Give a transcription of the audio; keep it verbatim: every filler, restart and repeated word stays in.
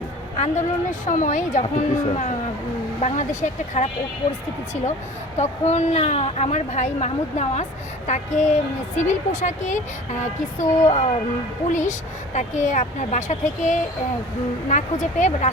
আন্দোলনের সময় যখন আহ, উম, বাংলাদেশে একটা খারাপ পরিস্থিতি ছিল, তখন আহ, আমার ভাই মাহমুদ নওয়াজ, তাকে সিভিল পোশাকে আহ, কিছু আহ, পুলিশ তাকে আপনার বাসা থেকে আহ, উম, না খুঁজে পেয়ে।